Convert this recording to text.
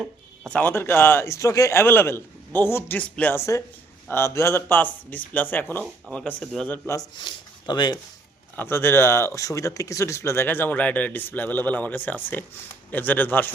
আচ্ছা, আমাদের স্টকে অ্যাভেলেবেল বহুত ডিসপ্লে আছে, 2000 প্লাস ডিসপ্লে আছে এখনও আমার কাছে, 2000 প্লাস। তবে আপনাদের সুবিধার্থে কিছু ডিসপ্লে দেখায়, যেমন রাইডারের ডিসপ্লে অ্যাভেলেবেল আমার কাছে আছে, FZS version.